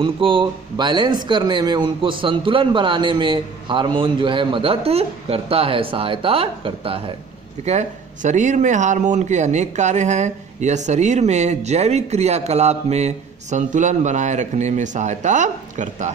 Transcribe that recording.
उनको बैलेंस करने में, उनको संतुलन बनाने में हार्मोन जो है मदद करता है, सहायता करता है। ठीक है, शरीर में हार्मोन के अनेक कार्य हैं। यह शरीर में जैविक क्रियाकलाप में संतुलन बनाए रखने में सहायता करता है।